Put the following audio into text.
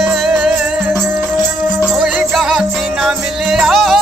کوئی گاہک نہ ملیا۔